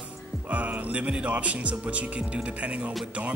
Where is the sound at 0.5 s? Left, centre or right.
Right.